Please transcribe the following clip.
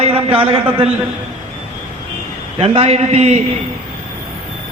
കാലഘട്ടത്തിൽ 2000.